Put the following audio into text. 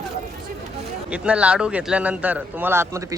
इथनं लाडू घेतल्यानंतर तुम्हाला आतमध्ये.